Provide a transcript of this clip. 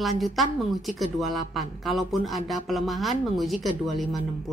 Lanjutan menguji ke 28. Kalaupun ada pelemahan menguji ke 2560.